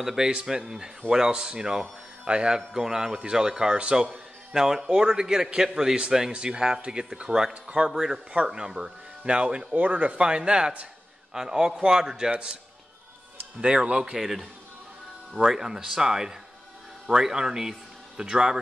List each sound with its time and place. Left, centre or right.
0.0 s speech: centre
9.8 s speech: right; by 12.3 s centre
13.6 s speech: right
14.1 s a man's voice: centre